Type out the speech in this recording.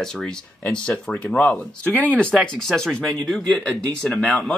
Accessories and Seth freaking Rollins. So getting into Stacks accessories, man, you do get a decent amount.